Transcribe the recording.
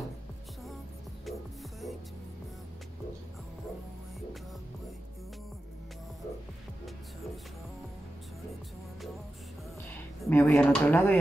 Me voy al otro lado y